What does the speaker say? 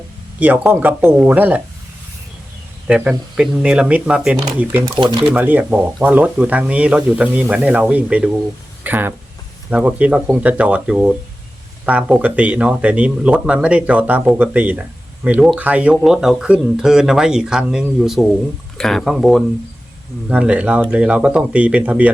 เกี่ยวข้องกับปู่นั่นแหละ แต่เป็นเนรมิตมาเป็นอีกเป็นคนที่มาเรียกบอกว่ารถอยู่ทางนี้รถอยู่ทางนี้เหมือนให้เราวิ่งไปดู ครับ เราก็คิดว่าคงจะจอดอยู่ตามปกติเนาะแต่นี้รถมันไม่ได้จอดตามปกตินะไม่รู้ว่าใครยกรถเอาขึ้นเทิร์นเอาไว้อีกคันนึงอยู่สูง ครับ อยู่ข้างบน นั่นแหละเราก็ต้องตีเป็นทะเบียน